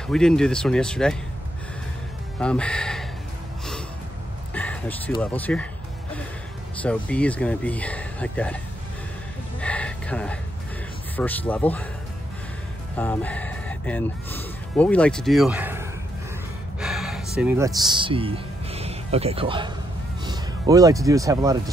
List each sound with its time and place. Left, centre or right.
0.1 s speech: centre
2.3 s speech: centre
4.6 s a sound: centre
5.2 s speech: centre
6.8 s speech: centre
9.6 s a sound: centre
11.1 s speech: centre
12.9 s speech: centre
16.8 s gasp: centre
17.4 s speech: centre